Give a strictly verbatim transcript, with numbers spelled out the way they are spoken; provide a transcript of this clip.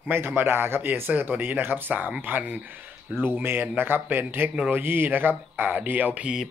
ไม่ธรรมดาครับ Acer ตัวนี้นะครับ สามพัน ลูเมนนะครับ เป็นเทคโนโลยีนะครับอ่า DLP.